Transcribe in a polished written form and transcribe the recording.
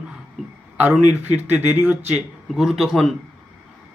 আরুণির ফিরতে দেরি হচ্ছে, গুরু তখন।